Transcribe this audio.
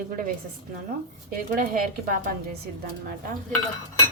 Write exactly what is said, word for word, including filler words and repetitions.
ఇది కూడా వేసేస్తున్నాను. ఇది కూడా హెయిర్కి బాగా పనిచేసిద్ది అనమాట.